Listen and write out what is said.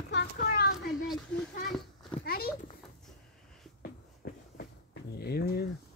Parkour. Ready? Alien.